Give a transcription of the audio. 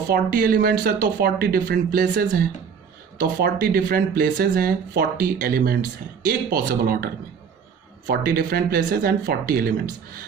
40 elements है तो 40 different places हैं, तो 40 डिफरेंट प्लेसेस हैं, 40 एलिमेंट्स हैं एक पॉसिबल ऑर्डर में, 40 different places and 40 elements.